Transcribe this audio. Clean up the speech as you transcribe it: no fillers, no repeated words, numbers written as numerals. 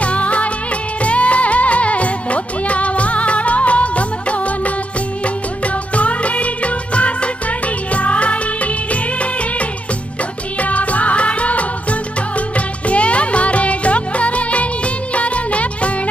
આઈ રે, ધોતિયા વાળો ગમતો નથી. હું તો કોલેજ પાસ કરી આઈ રે, ધોતિયા વાળો ગમતો નથી. એ મારે ડોક્ટર એન્જિનિયર ને.